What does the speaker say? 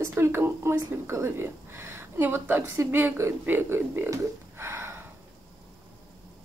Столько мыслей в голове. Они вот так все бегают, бегают, бегают.